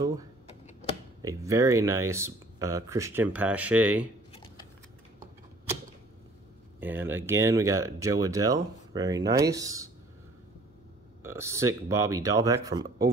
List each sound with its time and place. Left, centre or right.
0.0 s speech: centre
4.3 s typing: centre
6.8 s speech: centre
11.2 s speech: centre